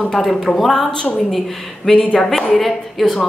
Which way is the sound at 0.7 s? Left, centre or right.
Centre.